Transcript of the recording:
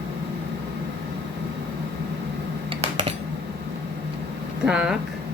Так.